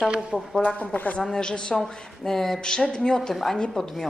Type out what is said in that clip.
Zostało Polakom pokazane, że są przedmiotem, a nie podmiotem.